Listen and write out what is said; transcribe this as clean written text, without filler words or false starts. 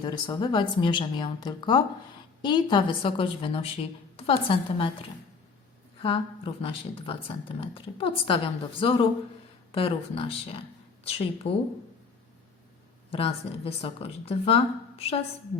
Dorysowywać, zmierzę ją tylko i ta wysokość wynosi 2 cm. H równa się 2 cm. Podstawiam do wzoru. P równa się 3,5 razy wysokość 2 przez